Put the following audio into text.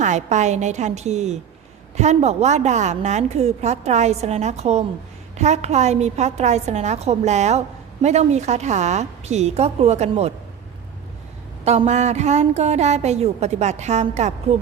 หายไปในทันที ท่านบอกว่าดาบนั้นคือพระไตรสรณคม ถ้าใครมีพระไตรสรณคมแล้ว ไม่ต้องมีคาถาผีก็กลัวกันหมด ต่อมาท่านก็ได้ไปอยู่ปฏิบัติธรรมกับครู